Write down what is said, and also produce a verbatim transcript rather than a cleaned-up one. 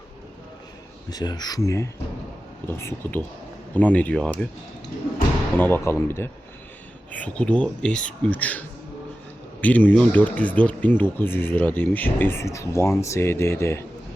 Mesela şu ne? Bu da Scudo. Buna ne diyor abi? Buna bakalım bir de. Scudo S üç bir milyon dört yüz dört bin dokuz yüz lira demiş. S üç One S D D.